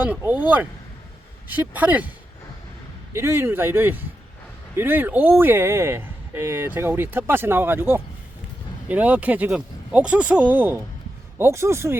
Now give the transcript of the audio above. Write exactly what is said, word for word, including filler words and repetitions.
오월 십팔 일 일요일입니다. 일요일 일요일 오후에 제가 우리 텃밭에 나와가지고 이렇게 지금 옥수수 옥수수.